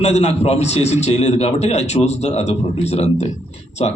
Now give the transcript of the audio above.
అది నాకు ప్రామిస్ చేసి చేయలేదు కాబట్టి I chose the other producer, అంతే. సో.